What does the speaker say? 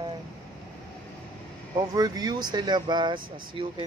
Overview sa labas, as you can